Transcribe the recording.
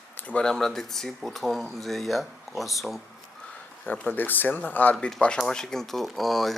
এবারে আমরা দেখছি প্রথম যে কসম আপনারা দেখছেন আরবির পাশাপাশি কিন্তু।